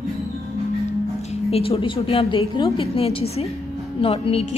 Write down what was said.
ये छोटी छोटी आप देख रहे हो कितनी अच्छी सी नीटली।